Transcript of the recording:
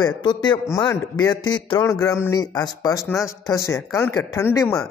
તો તે માંડ 2થી 3 ગ્રામની આસપાસના થશે, કારણ કે ઠંડીમાં.